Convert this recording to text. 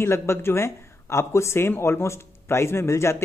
लगभग जो है आपको same almost price में मिल जाते।